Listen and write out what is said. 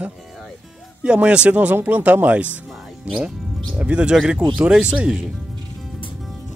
E amanhã cedo nós vamos plantar mais, né? A vida de agricultor é isso aí, gente.